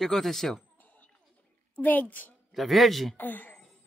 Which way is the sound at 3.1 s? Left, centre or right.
Left.